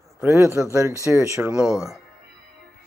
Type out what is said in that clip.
Привет от Алексея Чернова.